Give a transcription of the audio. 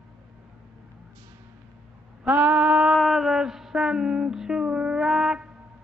For the sun to rock.